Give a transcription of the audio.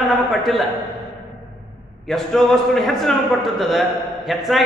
ನಮಗೆ ಕೊಟ್ಟಿಲ್ಲ. ಎಷ್ಟೋ ವಸ್ತುಗಳು ಹೆಚ್ಚು ನಮಗೆ ಕೊಟ್ಟದ್ದದ, ಹೆಚ್ಚಾಗಿ.